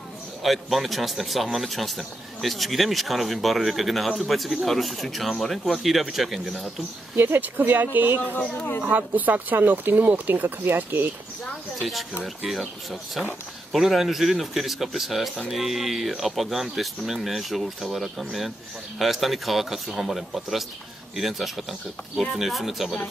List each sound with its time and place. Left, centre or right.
0.4 s a man's voice: centre
7.2 s speech: right
13.7 s a man's voice: centre